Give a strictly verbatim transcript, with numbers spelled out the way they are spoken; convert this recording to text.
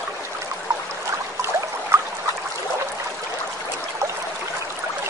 (no speech)